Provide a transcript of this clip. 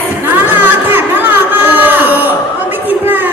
น่ารักแขกน่ารักอ่ะ ไม่ทิ้งแพร